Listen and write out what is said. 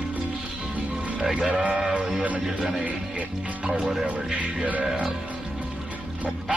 I got all the images any hick poet ever shit out.